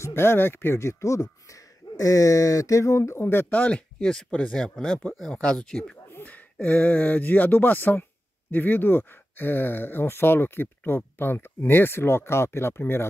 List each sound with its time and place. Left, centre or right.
0.0 s speech: left
0.7 s speech: left
3.4 s speech: left
4.0 s speech: centre
4.3 s speech: left
6.2 s speech: left